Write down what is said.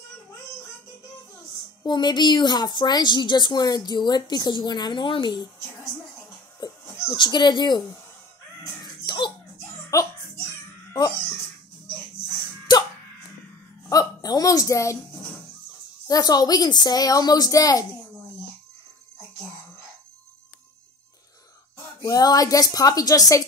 Well, maybe you have friends, you just want to do it because you want to have an army. Here goes nothing. What you gonna do? Oh! Oh! Oh! Oh! Oh, almost dead. That's all we can say, almost dead. Family again. Well, I guess Poppy just saved